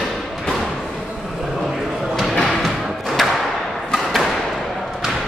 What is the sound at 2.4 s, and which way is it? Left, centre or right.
Music, centre.